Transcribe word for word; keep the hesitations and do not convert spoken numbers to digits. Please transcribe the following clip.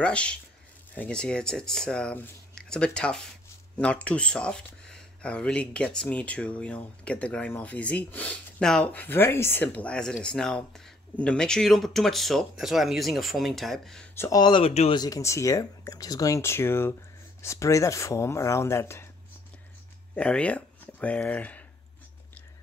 Brush. You can see it's, it's, um, it's a bit tough, not too soft. Uh, really gets me to, you know, get the grime off easy. Now, very simple as it is. Now, make sure you don't put too much soap. That's why I'm using a foaming type. So all I would do is, you can see here, I'm just going to spray that foam around that area where